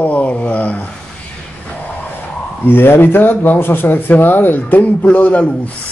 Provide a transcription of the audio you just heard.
Y de hábitat vamos a seleccionar el Templo de la Luz.